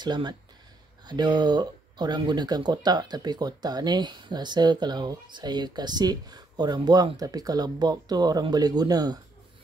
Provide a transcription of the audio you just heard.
Selamat. Ada orang gunakan kotak, tapi kotak ni rasa kalau saya kasih orang buang, tapi kalau box tu orang boleh guna.